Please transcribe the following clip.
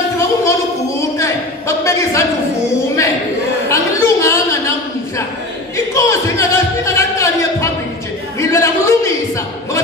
Kungcono uguqe bakubeka izandla uvume. Angilunganga namuhla. Inkosi ingakaqali phambili nje. Ngilwela kulungisa ngoba.